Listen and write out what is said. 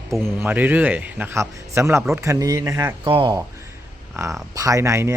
ปรุงมาเรื่อยๆนะครับสำหรับรถคันนี้นะฮะก็ ภายในเนี่ย